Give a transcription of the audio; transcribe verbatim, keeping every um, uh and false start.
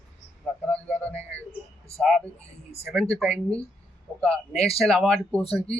లక్కరాజు గారు అనే సార్ ఈ సెవెంత్ టైంని ఒక నేషనల్ అవార్డు కోసంకి.